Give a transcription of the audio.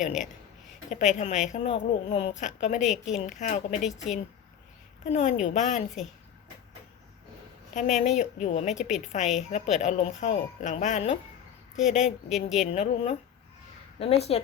ดี๋ยวเนี้ย จะไปทำไมข้างนอกลูกนมก็ไม่ได้กินข้าวก็ไม่ได้กิน ก็นอนอยู่บ้านสิ ถ้าแม่ไม่อยู่แม่จะปิดไฟแล้วเปิดเอาลมเข้าหลังบ้านเนาะ จะได้เย็นๆเนาะลูกเนาะ แล้วแม่เคลียร์